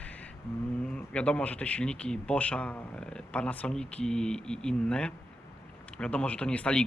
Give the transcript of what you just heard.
Wiadomo, że te silniki Boscha, Panasoniki i inne, wiadomo, że to nie jest ta liga.